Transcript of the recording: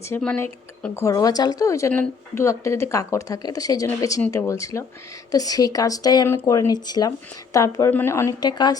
মানে ঘরোয়া চাল তো, ওই জন্য দু একটা যদি কাকড় থাকে তো সেই জন্য বেছে নিতে বলছিল। তো সেই কাজটাই আমি করে নিচ্ছিলাম। তারপর মানে অনেকটা কাজ।